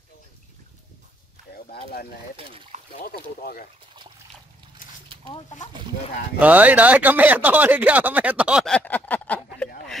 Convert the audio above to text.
Kéo bá lên là hết rồi. Đó con to kìa. Đấy, đấy, cá mè to đấy kìa, cá mè to đấy.